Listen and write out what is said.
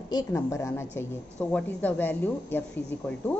एक नंबर आना चाहिए। So what is the value? F is equal to